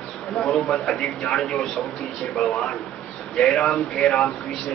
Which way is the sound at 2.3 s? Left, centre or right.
Centre.